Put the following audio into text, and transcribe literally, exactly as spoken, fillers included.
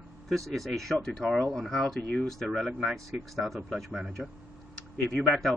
This is a short tutorial on how to use the Relic Knights Kickstarter Pledge Manager. If you backed our